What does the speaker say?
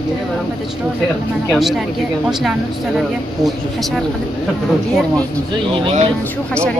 Albatta chiroyli qilib mana oshlarni ustalarga hashar qilib berdik. Shu hashar.